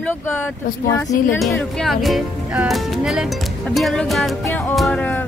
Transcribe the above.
लोग बस पहुँचने लगे हैं, रुके आगे सिग्नल है, अभी हम लोग यहाँ रुके हैं और।